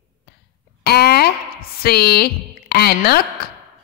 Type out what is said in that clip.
ऐ से ऐनक।